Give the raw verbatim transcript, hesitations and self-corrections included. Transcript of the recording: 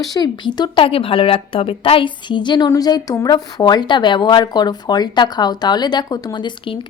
অবশ্যই ভিতরটাকে ভালো রাখতে হবে। তাই সিজন অনুযায়ী তোমরা ফলটা ব্যবহার করো, ফলটা খাও, তাহলে দেখো তোমাদের স্কিন।